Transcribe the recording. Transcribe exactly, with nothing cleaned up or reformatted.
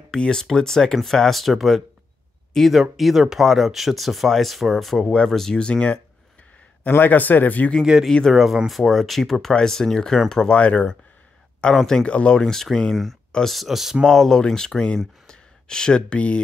Be a split second faster, but either either product should suffice for, for whoever's using it. And like I said, if you can get either of them for a cheaper price than your current provider, I don't think a loading screen, a, a small loading screen, should be.